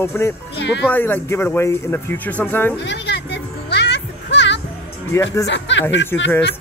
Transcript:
Open it. Yeah. We'll probably give it away in the future sometime. And then we got this glass cup. Yeah, this, I hate you, Chris.